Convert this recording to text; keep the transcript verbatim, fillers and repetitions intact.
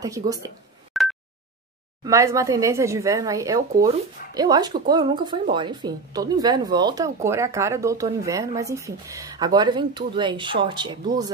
Até que gostei. Mais uma tendência de inverno aí é o couro. Eu acho que o couro nunca foi embora, enfim. Todo inverno volta, o couro é a cara do outono e inverno, mas enfim. Agora vem tudo, é em short, é blusa,